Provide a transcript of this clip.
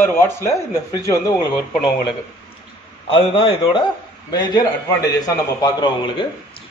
வாட்ஸில் இந்த ஃப்ரிட்ஜ் வந்து உங்களுக்கு ஒர்க் பண்ணும் உங்களுக்கு. அதுதான் இதோட மேஜர் அட்வான்டேஜஸாக நம்ம பார்க்குறோம் உங்களுக்கு.